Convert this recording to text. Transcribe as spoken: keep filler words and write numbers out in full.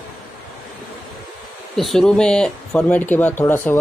शुरू में फॉर्मेट के बाद थोड़ा सा।